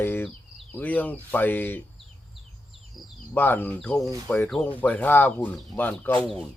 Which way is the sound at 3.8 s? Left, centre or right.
Centre.